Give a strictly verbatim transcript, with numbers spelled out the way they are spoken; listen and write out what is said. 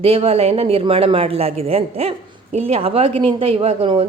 ದೇವಾಲಯನ ನಿರ್ಮಾಣ ಮಾಡಲಾಗಿದೆ ಅಂತೆ. ಇಲ್ಲಿ ಆವಾಗಿನಿಂದ ಇವಾಗ.